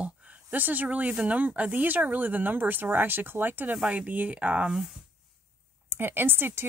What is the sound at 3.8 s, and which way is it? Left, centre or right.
Speech, right.